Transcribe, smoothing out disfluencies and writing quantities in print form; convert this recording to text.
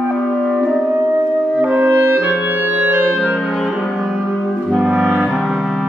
(no speech)